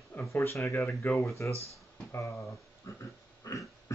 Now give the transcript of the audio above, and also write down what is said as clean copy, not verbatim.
Unfortunately, I got to go with this.